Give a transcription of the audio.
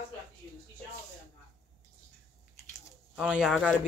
Hold on, y'all. I gotta be.